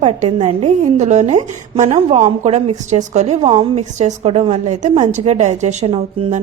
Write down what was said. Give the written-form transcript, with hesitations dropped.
పట్టిందండి. ఇందులోనే మనం వామ్ కూడా మిక్స్ చేసుకోవాలి. వామ్ మిక్స్ చేసుకోవడం వల్ల అయితే మంచిగా డైజెషన్ అవుతుంది.